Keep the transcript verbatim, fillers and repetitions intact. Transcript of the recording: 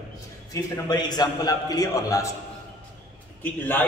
Fifth number example आपके लिए और लास्ट कि।